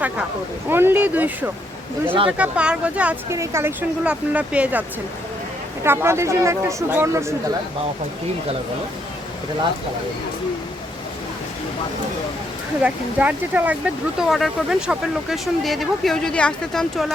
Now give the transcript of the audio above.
টাকা, অনলি 200 টাকা পার গজে আজকের এই কালেকশনগুলো আপনারা পেয়ে যাচ্ছেন। এটা আপনাদের জন্য একটা সুবর্ণ সুযোগ। কালার বা off cream colour বলো, এটা লাস্ট কালার। দেখেন, যার যেটা লাগবে দ্রুত অর্ডার করবেন। শপের লোকেশন দিয়ে দিব, কেউ যদি আসতে চান চলে।